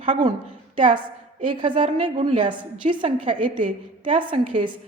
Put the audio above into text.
भागून त्यास 1000ने गुणल्यास जी संख्या येते त्या संख्येस.